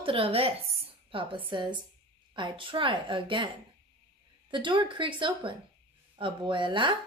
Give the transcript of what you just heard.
Otra vez, Papa says. I try again. The door creaks open. Abuela?